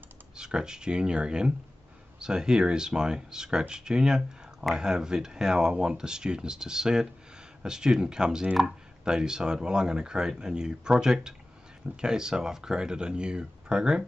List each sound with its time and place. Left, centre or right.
0.4 s speech: centre